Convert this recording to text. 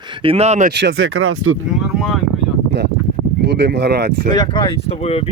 І на ніч зараз якраз тут Ну нормально, як. Да, будемо гратися. Ну я край з тобою.